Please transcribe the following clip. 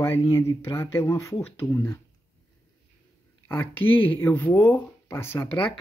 Toalhinha de prata é uma fortuna. Aqui eu vou passar pra